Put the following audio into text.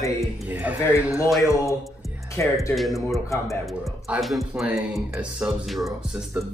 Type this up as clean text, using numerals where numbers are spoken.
A very loyal character in the Mortal Kombat world. I've been playing as Sub-Zero since the